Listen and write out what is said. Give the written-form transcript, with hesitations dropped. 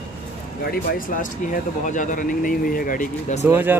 गाड़ी 22 लास्ट की है तो बहुत ज़्यादा रनिंग नहीं हुई है गाड़ी की। 2000।